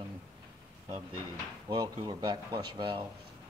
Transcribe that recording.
Of the oil cooler backflush valve.